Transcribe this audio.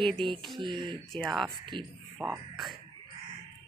ये देखिए जिराफ की वॉक।